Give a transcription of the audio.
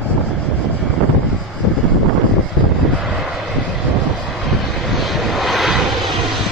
(no speech)